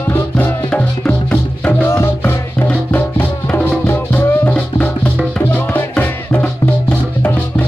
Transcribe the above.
(no speech)